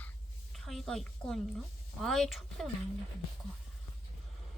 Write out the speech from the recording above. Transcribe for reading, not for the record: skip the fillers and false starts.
차이가 있거든요. 아예 초록색은 아닌데 보니까.